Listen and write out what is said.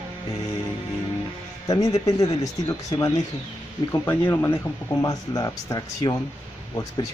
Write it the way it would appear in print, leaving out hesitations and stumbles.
También depende del estilo que se maneje. Mi compañero maneja un poco más la abstracción o expresión.